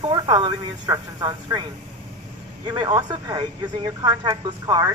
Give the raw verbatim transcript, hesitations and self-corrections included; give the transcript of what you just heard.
Before following the instructions on screen. You may also pay using your contactless card.